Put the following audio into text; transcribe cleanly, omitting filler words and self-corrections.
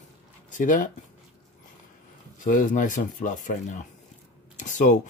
See that? So it is nice and fluff right now. So